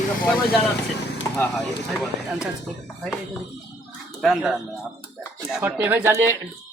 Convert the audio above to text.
সবাই জ্বালাচ্ছে। হ্যাঁ হ্যাঁ, এটা তো বলে। আচ্ছা, ভাই, এটা দেখি। দাঁড়ান দাঁড়ান দাঁড়ান। শর্টে ভাই জ্বালিয়ে।